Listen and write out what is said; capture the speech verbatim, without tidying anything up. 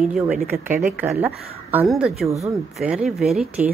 Video எடுக்க கிடைக்கல. அந்த ஜூஸும் very very taste.